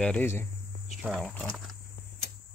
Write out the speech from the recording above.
That easy. Let's try it one time.